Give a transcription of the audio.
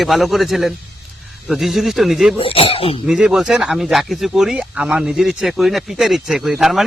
ভালো করেছিলেন। তো যীশু খ্রিস্ট নিজেই নিজেই বলছেন, আমি যা কিছু করি আমার নিজের ইচ্ছায় করি না, পিতার ইচ্ছায় করি। তার মানে